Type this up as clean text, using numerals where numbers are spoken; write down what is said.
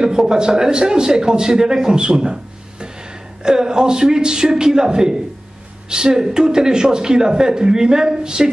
Le prophète sallallahu alayhi wa sallam, c'est considéré comme sunna. Ensuite, ce qu'il a fait, toutes les choses qu'il a faites lui-même, c'est